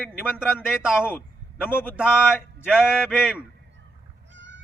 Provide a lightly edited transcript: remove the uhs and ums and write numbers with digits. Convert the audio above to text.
निमंत्रण देत आहोत. नमो बुद्धाय, जय भीम.